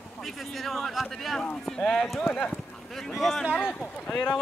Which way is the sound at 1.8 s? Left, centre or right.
Centre.